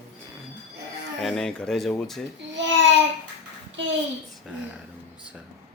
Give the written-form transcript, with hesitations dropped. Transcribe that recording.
એને ઘરે જવું છે. સારું સારું.